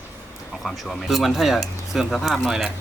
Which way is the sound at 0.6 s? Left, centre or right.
Centre.